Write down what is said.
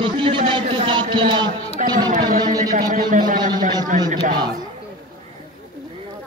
सीधे बैट के साथ खेला, कवर पर रन लेने का कोई मौका नहीं बैट्समैन के पास।